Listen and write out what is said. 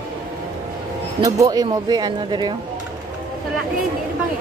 Nubo mo be ano diri. Sala eh, di bang.